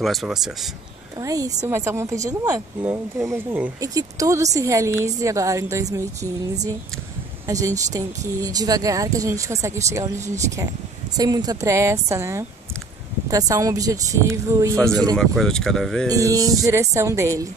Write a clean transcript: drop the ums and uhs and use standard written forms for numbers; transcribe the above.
Mais pra vocês. Então é isso. Mais algum pedido, mãe? Não, não tenho mais nenhum. E que tudo se realize agora em 2015. A gente tem que ir devagar, que a gente consegue chegar onde a gente quer. Sem muita pressa, né? Traçar um objetivo e fazendo uma coisa de cada vez. E ir em direção dele.